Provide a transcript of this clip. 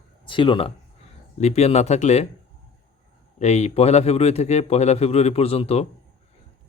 ছিল না। লিপ ইয়ার না থাকলে এই 1 ফেব্রুয়ারি থেকে 1 ফেব্রুয়ারি পর্যন্ত।